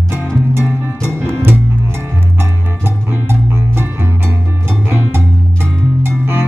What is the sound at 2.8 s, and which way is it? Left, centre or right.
Music, right.